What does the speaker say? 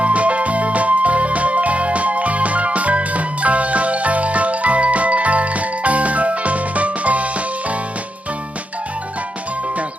(no speech)